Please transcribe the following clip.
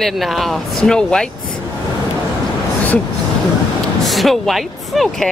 Now, Snow White. Snow White, okay.